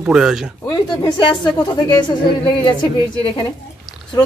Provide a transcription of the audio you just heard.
পড়ে আছে। ওই তো ভেসে আসছে, কোথা থেকে এসে লেগে যাচ্ছে ব্রিজের এখানে। স্রোত।